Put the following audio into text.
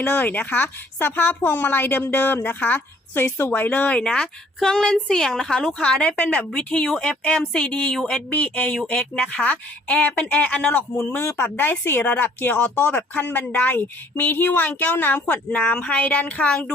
เลยนะคะ สภาพพวงมาลัยเดิมๆนะคะ สวยๆเลยนะ เครื่องเล่นเสียงนะคะ ลูกค้าได้เป็นแบบวิทยุ FM CD USB AUX นะคะแอร์เป็นแอร์อนาล็อกหมุนมือปรับได้ 4 ระดับเกียร์ออโต้แบบขั้นบันได มีที่วางแก้วน้ำขวดน้ำให้ด้านข้าง